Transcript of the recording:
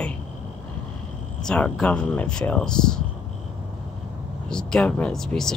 That's how our government feels. This government's a piece of